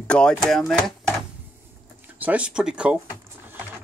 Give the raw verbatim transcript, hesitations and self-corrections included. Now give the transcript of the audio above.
Guide down there. So this is pretty cool.